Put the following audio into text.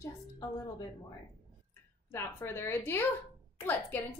Just a little bit more. Without further ado, let's get into